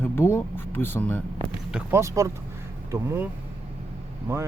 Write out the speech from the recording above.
ГБО вписане в техпаспорт, тому має.